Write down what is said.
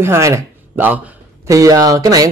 Hai này. Đó. Thì cái này.